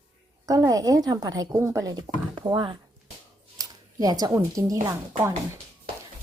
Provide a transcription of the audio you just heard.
ก็เลยเอ๊ะทำผัดไทยกุ้งไปเลยดีกว่า เพราะว่า เดี๋ยวจะอุ่นกินทีหลังก่อน